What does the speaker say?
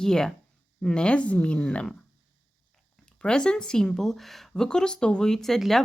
Є незмінним. Present Simple використовується для